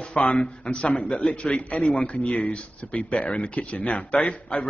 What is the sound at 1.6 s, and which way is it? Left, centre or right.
Speech, left.